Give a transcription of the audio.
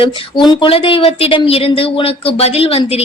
உன் குலதெய்வத்திடம் இருந்து உனக்கு பதில் வந்திருக்கிறது.